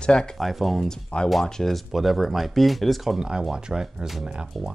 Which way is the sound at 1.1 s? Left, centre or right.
Left.